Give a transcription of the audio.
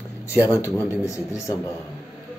Si abantu mwambe Monsieur Idrissa amba.